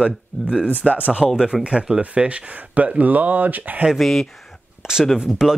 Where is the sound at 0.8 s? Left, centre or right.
Centre.